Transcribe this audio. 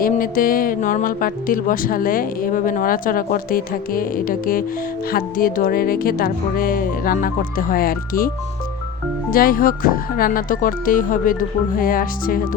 এমনিতে নর্মাল পাতিল বসালে এভাবে নড়াচড়া করতেই থাকে, এটাকে হাত দিয়ে ধরে রেখে তারপরে রান্না করতে হয় আর কি। যাই হোক, রান্না তো করতেই হবে, দুপুর হয়ে আসছে।